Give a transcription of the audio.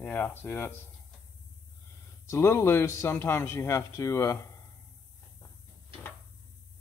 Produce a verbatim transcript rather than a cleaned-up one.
Yeah, see, that's, it's a little loose. Sometimes you have to uh,